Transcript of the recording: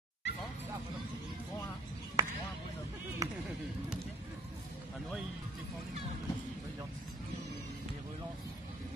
Prends un bonhomme. Ah non, il défendait il anticipait les relances.